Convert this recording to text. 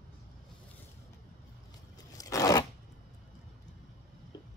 (no speech)